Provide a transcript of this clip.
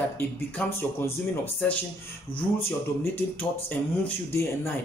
That it becomes your consuming obsession, rules your dominating thoughts, and moves you day and night.